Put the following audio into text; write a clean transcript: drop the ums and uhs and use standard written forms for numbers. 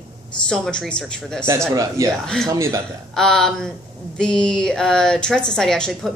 So much research for this. That's what I, yeah. Tell me about that. The Tourette Society actually put